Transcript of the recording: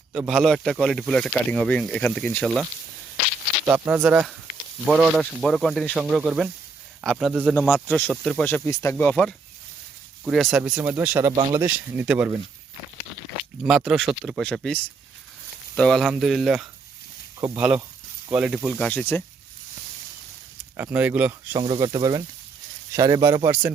তো ভালো একটা কোয়ালিটিফুল একটা কাটিং হবে এখান থেকে ইনশাল্লাহ। তো আপনারা যারা বড় অর্ডার, বড় কোয়ান্টিটি সংগ্রহ করবেন, আপনাদের জন্য মাত্র 70 পয়সা পিস থাকবে অফার। কুরিয়ার সার্ভিসের মাধ্যমে সারা বাংলাদেশ নিতে পারবেন, মাত্র 70 পয়সা পিস। তো আলহামদুলিল্লাহ খুব ভালো কোয়ালিটিফুল ঘাস হয়েছে, আপনারা এগুলো সংগ্রহ করতে পারবেন। 12.5%।